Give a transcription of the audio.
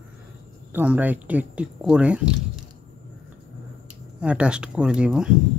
তো আমরা একটি একটি করে অ্যাটাচ করে দিব।